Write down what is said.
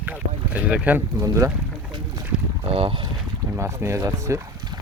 এই যে দেখেন বন্ধুরা, মাছ নিয়ে যাচ্ছে।